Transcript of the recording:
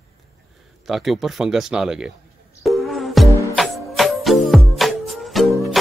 ताकि ऊपर फंगस ना लगे।